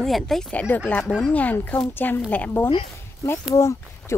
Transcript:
Diện tích sẽ được là 4.004 mét vuông. Chủ.